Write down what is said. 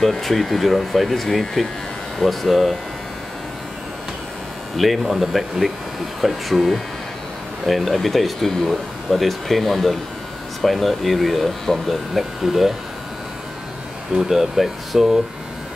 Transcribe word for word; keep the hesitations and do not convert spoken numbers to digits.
Three two zero five. This guinea pig was uh, lame on the back leg, it's quite true, and appetite is still good, but there's pain on the spinal area from the neck to the to the back. So.